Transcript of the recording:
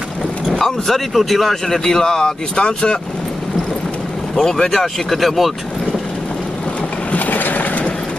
Am zărit utilajele de la distanță. Vom vedea și cât de mult.